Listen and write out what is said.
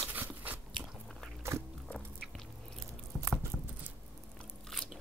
(no speech)